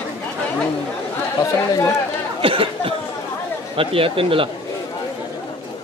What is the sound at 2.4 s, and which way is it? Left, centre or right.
Speech, right.